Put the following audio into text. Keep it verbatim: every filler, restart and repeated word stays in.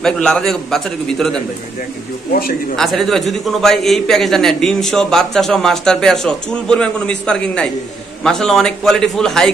ভাই একটু লারা দিয়ে বাচ্চাটা একটু ভিতরে দেন ভাই। আচ্ছা হৃদয় ভাই, যদি কোনো ভাই এই প্যাকেজটা নেয়, ডিম সহ, বাচ্চা সহ, মাস্টার পেয়ার সহ, চুল পরিমাণ কোনো মিসমার্কিং নাই, মাশাআল্লাহ অনেক quality full high.